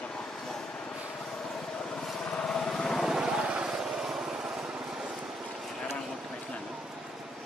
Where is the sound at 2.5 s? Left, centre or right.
Centre.